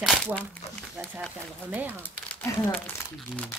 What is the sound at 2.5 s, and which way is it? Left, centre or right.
Speech, left.